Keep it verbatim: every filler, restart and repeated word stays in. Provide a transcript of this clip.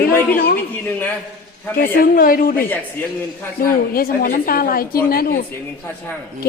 เลยพี่น้อง วิธีหนึ่งนะถ้า แกซึ้งเลยดูดิ ไม่อยากเสียเงินค่าช่าง ดูยายสมรน้ำตาไหลจริงนะดู เสียเงินค่าช่าง